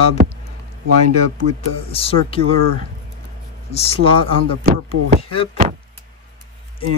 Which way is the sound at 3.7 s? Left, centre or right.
Left.